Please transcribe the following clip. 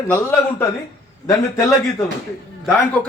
నల్లగా ఉంటుంది, దాని మీద తెల్ల గీతలు ఉంటాయి. దానికి ఒక.